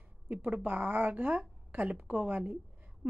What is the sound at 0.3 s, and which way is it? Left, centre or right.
A woman's voice, right.